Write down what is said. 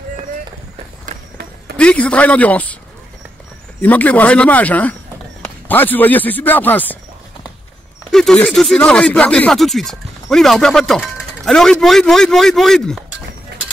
Dis qu'ils travaillent l'endurance. Il manque les bras, c'est dommage, hein. Prince, tu devrais dire c'est super, Prince. Et tout de suite, tout de suite, on départ, départ tout de suite. On y va, on perd pas de temps. Allez, au rythme, au rythme, au rythme, au rythme, au rythme.